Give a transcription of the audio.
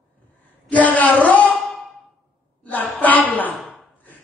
Que agarró la tabla.